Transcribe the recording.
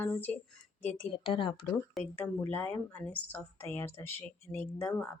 છે, જેથી બેટર આપણું એકદમ મુલાયમ અને સોફ્ટ તૈયાર થશે અને એકદમ.